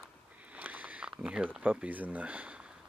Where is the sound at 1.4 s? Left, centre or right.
Right.